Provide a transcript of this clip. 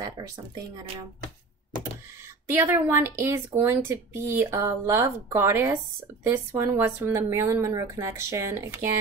Or something, I don't know. The other one is going to be Love Goddess. This one was from the Marilyn Monroe Connection. Again,